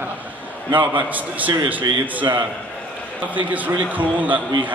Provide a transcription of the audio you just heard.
No, but seriously, it's I think it's really cool that we